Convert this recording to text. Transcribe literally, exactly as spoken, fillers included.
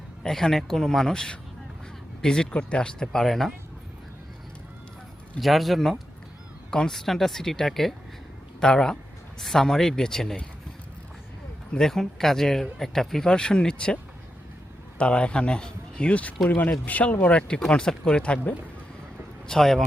এখানে কোনো মানুষ ভিজিট করতে আসতে পারে না, যার জন্য কনস্টান্টা সিটিটাকে তারা সামারেই বেছে নেয়। দেখুন, কাজের একটা প্রিপারেশন নিচ্ছে তারা। এখানে হিউজ পরিমাণের বিশাল বড় একটি কনসার্ট করে থাকবে ছয় এবং।